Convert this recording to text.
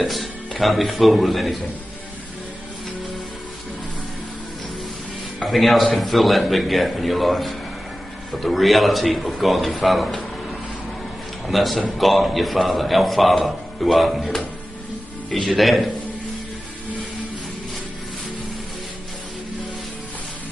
Can't be filled with anything. Nothing else can fill that big gap in your life but the reality of God your Father. And that's it, God your Father, our Father who art in heaven. He's your dad.